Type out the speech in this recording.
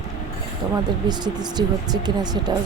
তোমাদের বৃষ্টি টিষ্টি হচ্ছে কিনা সেটাও।